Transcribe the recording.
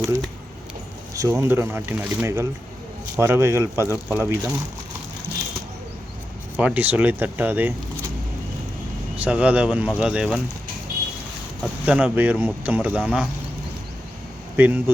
100, சுதந்திர நாட்டின் அடிமைகள், பறவைகள் பலவிதம், பாட்டி சொல்லை தட்டாதே, சகாதேவன் மகாதேவன், அத்தனை பேரும் உத்தமர்தானா, பின்பு.